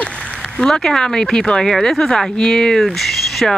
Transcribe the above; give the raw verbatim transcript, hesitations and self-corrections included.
Look at how many people are here. This was a huge show.